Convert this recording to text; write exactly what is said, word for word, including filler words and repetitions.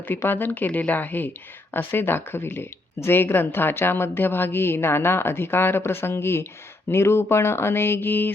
प्रतिपादन केलेलं आहे असे दाखविले. जे ग्रंथाच्या मध्यभागी नाना अधिकार प्रसंगी निरूपण अनेगी.